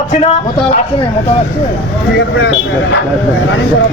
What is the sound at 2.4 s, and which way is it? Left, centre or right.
Speech, left.